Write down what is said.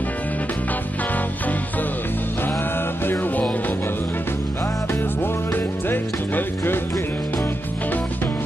She's a 5-beer woman. Five is what it takes to make her kick.